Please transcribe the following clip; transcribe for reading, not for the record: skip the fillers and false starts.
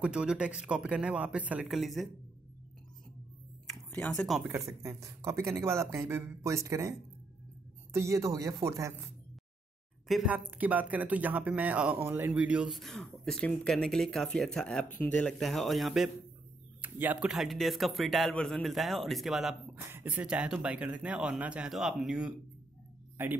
आपको जो जो टेक्स्ट कॉपी करना है वहाँ पे सेलेक्ट कर लीजिए और यहाँ से कॉपी कर सकते हैं। कॉपी करने के बाद आप कहीं पे भी पोस्ट करें। तो ये तो हो गया fourth app. Fifth app की बात करें तो यहाँ पे मैं online videos stream करने के लिए काफ़ी अच्छा ऐप मुझे लगता है और यहाँ पे ये आपको 30 डेज़ का free trial version मिलता है और इसके बाद आप इसे चाहे तो बाई कर सकते हैं और ना चाहे तो आप न्यू आईडी।